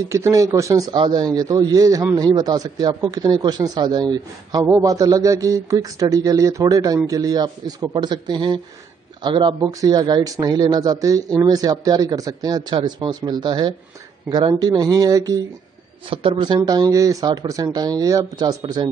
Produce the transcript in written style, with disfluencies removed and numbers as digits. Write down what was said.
कितने क्वेश्चंस आ जाएंगे, तो ये हम नहीं बता सकते आपको कितने क्वेश्चंस आ जाएंगे। हाँ, वो बात अलग है कि क्विक स्टडी के लिए थोड़े टाइम के लिए आप इसको पढ़ सकते हैं। अगर आप बुक्स या गाइड्स नहीं लेना चाहते, इनमें से आप तैयारी कर सकते हैं, अच्छा रिस्पॉन्स मिलता है। गारंटी नहीं है कि 70% आएंगे, 60% आएंगे या 50%।